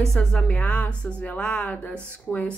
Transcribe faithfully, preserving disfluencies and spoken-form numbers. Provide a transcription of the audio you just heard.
Essas ameaças veladas, com